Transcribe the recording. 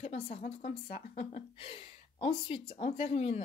Et ben ça rentre comme ça. Ensuite, on termine.